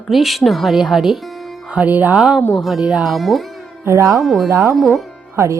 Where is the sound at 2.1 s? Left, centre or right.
Centre.